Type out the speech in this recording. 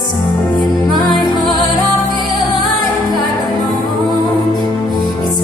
Song in my heart, I feel like I belong. It's